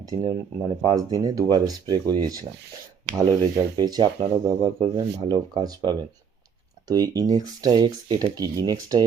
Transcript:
দিনের মানে 5 দিনে দুবার স্প্রে করিয়েছিলাম, ভালো রেজাল্ট পেয়েছি। আপনারাও ব্যবহার করবেন, ভালো কাজ পাবেন। তো এই ইনেক্সটা এক্স, এটা কি? ইনেক্সটা